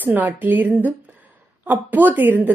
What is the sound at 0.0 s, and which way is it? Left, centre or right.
A woman's voice, right.